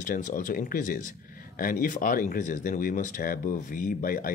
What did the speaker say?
Resistance also increases, and if R increases, then we must have V by I.